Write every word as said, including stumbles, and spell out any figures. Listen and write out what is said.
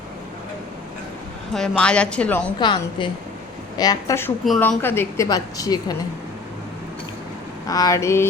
হয়, মা যাচ্ছে লঙ্কা আনতে। একটা শুকনো লঙ্কা দেখতে পাচ্ছি এখানে। আর এই।